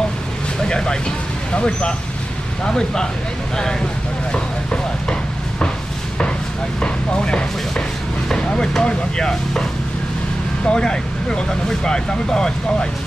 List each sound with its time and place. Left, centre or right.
0.6 s speech: centre
4.3 s a sound: left
6.8 s speech: left
10.7 s speech: centre